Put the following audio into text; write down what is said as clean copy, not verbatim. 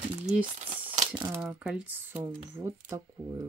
Есть кольцо вот такое.